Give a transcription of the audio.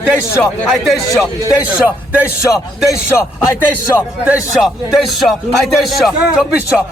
2300, I 2300, 2300, 2300, 2300, I 2300, 2300, 2300, I 2300, 2400।